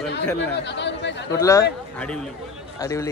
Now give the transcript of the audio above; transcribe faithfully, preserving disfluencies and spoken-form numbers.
कुठलं? आडिवली. आडिवली.